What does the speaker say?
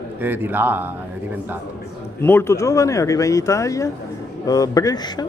E di là è diventato. Molto giovane, arriva in Italia, Brescia.